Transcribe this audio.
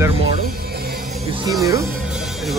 Model. You see మీరు.